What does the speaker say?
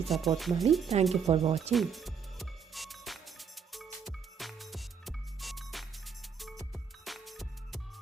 Support ಮಾಡಿ. Thank you for watching.